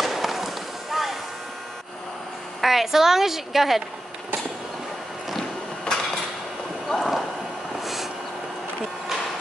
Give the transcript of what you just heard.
Got it. All right, so long as you, go ahead.